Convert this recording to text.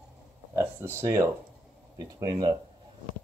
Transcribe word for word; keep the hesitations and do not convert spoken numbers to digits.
That's the seal between the